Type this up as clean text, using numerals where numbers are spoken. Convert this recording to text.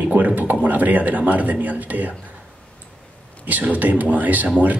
Mi cuerpo como la brea de la mar de mi altea. Y solo temo a esa muerte.